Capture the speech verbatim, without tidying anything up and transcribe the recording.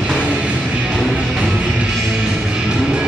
(no speech)